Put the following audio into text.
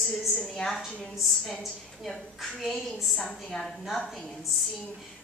And the afternoons spent, creating something out of nothing and seeing